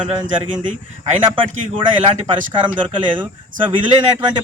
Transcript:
జరిగింది. అయినప్పటికీ కూడా ఎలాంటి పరిష్కారం దొరకలేదు. సో విధులేనటువంటి